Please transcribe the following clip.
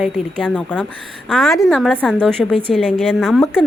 ഇരിക്കാൻ നോക്കണം. ആരും നമ്മളെ സന്തോഷിപ്പിച്ചില്ലെങ്കിൽ നമുക്ക്.